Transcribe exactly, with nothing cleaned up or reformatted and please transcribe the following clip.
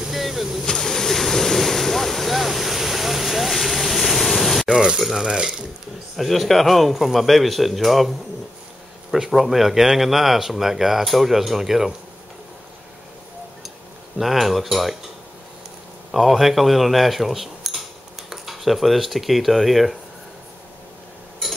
Came and washed it out. Yard, but not that. I just got home from my babysitting job. Chris brought me a gang of knives from that guy. I told you I was gonna get them. Nine, looks like. All Henckels Internationals, except for this Taquito here.